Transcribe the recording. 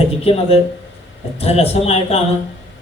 ഭജിക്കുന്നത്. എത്ര രസമായിട്ടാണ്.